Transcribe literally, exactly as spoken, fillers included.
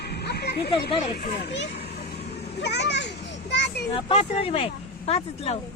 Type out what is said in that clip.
तिथंच गाड्या. पाच रे बाई, पाचच लाव.